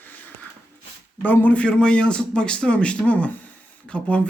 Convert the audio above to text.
Ben bunu firmaya yansıtmak istememiştim ama kapağın.